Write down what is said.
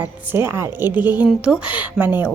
কাটছে। আর এদিকে কিন্তু মানে।